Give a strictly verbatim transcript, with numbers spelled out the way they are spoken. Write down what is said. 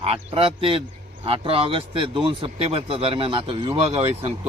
अठरा ते अठरा ऑगस्ट ते दोन सप्टेंबरच्या दरम्यान आता विभागावाईज सांगतो.